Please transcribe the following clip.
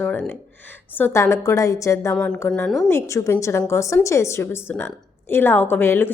చూడండి. సో తనకు కూడా ఇచ్చేద్దాం అనుకున్నాను, మీకు చూపించడం కోసం చేసి చూపిస్తున్నాను. ఇలా ఒక వేలుకు.